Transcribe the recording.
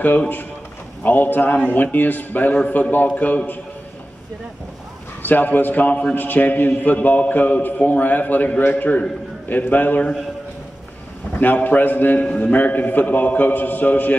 Coach, all-time winningest Baylor football coach, Southwest Conference champion football coach, former athletic director at Baylor, now president of the American Football Coaches Association.